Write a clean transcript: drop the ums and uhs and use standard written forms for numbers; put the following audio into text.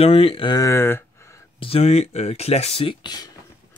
Bien classique.